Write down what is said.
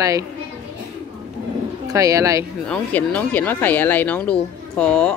อะไร ไข่อะไร น้องเขียนว่าไข่อะไรน้องดู ขอ